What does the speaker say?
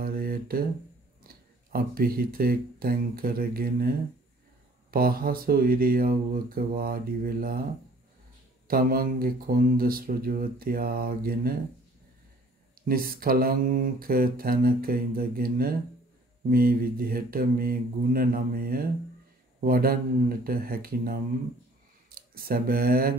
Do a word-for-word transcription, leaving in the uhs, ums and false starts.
අපි හිත එක්තැන් කරගෙන පහසු ඉරියව්වක වාඩි වෙලා තමන්ගේ කොන්ද ඍජුව තියාගෙන නිස්කලංක තැනක ඉඳගෙන මේ විදිහට මේ ගුණ නමය වඩන්නට හැකිනම් සැබෑ.